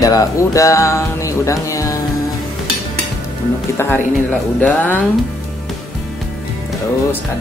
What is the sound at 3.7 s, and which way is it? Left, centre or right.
Speech, centre.